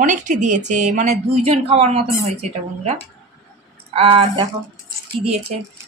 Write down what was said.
অনেকটি দিয়েছে, মানে দুইজন খাওয়ার মতন হয়েছে এটা বন্ধুরা। আর দেখো কি দিয়েছে।